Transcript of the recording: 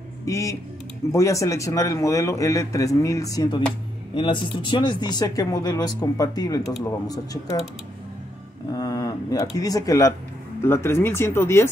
Y voy a seleccionar el modelo L3110. En las instrucciones dice qué modelo es compatible, entonces lo vamos a checar. Aquí dice que la 3110.